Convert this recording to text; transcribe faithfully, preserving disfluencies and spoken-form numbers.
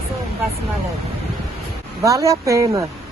Vacinar logo. Vale a pena.